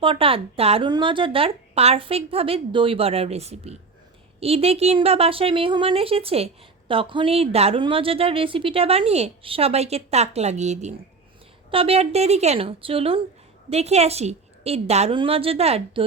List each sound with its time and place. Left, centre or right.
0.0 s a woman's voice: right